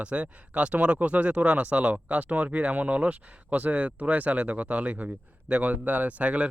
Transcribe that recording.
আছে। কাস্টমারও কষলো যে তোরা না চালাও, কাস্টমার ফির এমন অলস, কষে তোরাই চালিয়ে দেখো তাহলেই হবি। দেখো সাইকেলের।